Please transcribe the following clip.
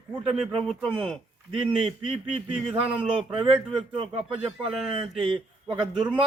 కూటమి ప్రభుత్వము దీన్ని పీపీపీ విధానంలో ప్రైవేటు వ్యక్తులకు అప్పజెప్పాలనేటువంటి ఒక.